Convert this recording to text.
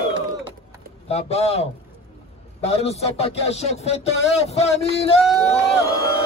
Tá bom. Barulho só pra quem achou que foi Tonhão, família!